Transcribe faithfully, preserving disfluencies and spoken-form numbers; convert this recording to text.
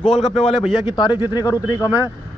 गोलगप्पे वाले भैया की तारीफ जितनी करूँ उतनी कम है।